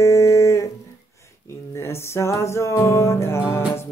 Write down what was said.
E nessas horas.